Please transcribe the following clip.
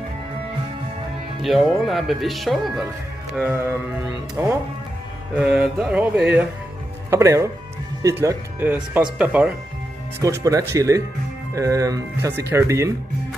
Ja, nej, men vi kör väl. Ja, där har vi habanero, vitlök, spansk peppar, scotch bonnet chili, classic Caribbean.